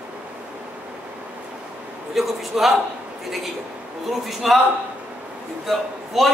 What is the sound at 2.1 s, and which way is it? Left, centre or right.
Speech, centre.